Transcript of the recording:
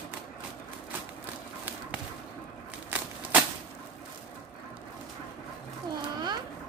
Yeah.